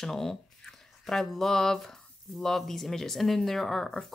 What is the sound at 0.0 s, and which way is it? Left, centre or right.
Speech, centre.